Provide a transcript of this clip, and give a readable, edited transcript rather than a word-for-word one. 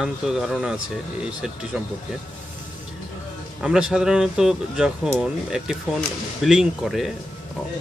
ভ্রান্ত ধারণা আছে এই সেটটি সম্পর্কে। আমরা সাধারণত যখন একটি ফোন ব্লিঙ্ক করে,